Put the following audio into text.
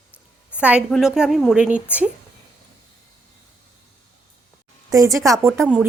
সাইডগুলোকে আমি মুড়ে নিচ্ছি। তো এই যে কাপড়টা মুড়িয়ে।